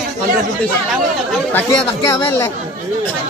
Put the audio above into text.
100 rupees. Takia, takia belle.